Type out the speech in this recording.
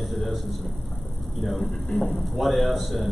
Into this and some, what ifs.